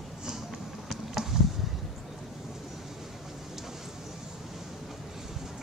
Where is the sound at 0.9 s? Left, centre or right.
Centre.